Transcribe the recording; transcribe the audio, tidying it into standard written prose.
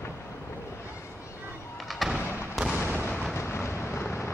(no speech)